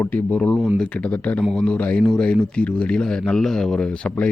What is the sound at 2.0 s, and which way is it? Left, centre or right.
Speech, centre.